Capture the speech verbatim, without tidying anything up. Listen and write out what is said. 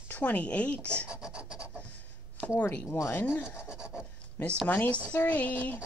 twenty-eight, forty-one, Miss Money's three.